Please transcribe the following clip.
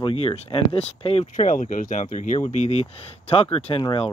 Years. And this paved trail that goes down through here would be the Tuckerton Railroad.